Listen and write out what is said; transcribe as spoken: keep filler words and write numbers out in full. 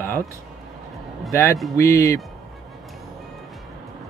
About that we.